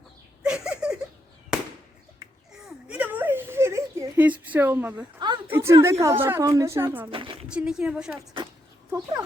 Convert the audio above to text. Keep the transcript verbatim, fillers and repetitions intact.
Bir de bu hiçbir şey değil ki. Hiçbir şey olmadı. Abi toprak ya. İçinde kaldı. Boşalt, Apanın içinde boşalt. kaldı. İçindekini boşalt. Toprak.